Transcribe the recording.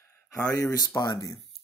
How are you responding?